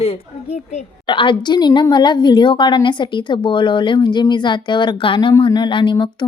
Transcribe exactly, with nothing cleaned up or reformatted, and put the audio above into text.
घेते. तर आजीने ना मला व्हिडिओ काढण्यासाठी इथं बोलवले, म्हणजे मी जात्यावर गाणं म्हणल आणि मग.